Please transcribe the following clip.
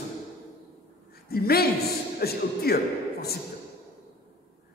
Die mens is die outeur van siekte.